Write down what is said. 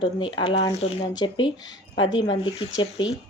అలా అంటుంది అని చెప్పి 10 మందికి చెప్పి.